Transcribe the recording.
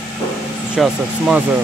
Сейчас их смазываю.